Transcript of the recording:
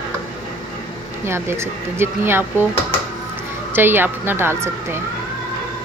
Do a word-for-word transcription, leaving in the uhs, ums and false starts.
ये आप देख सकते हैं, जितनी आपको चाहिए आप उतना डाल सकते हैं।